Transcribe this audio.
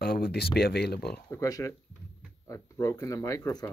Will this be available? The question, I've broken the microphone.